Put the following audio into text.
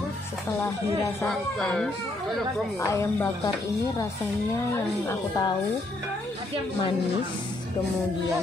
Setelah dirasakan, ayam bakar ini rasanya yang aku tahu manis, kemudian.